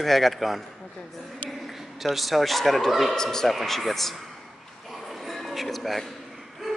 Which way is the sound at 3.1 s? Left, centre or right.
Centre.